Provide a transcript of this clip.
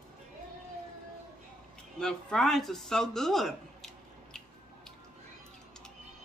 The fries are so good.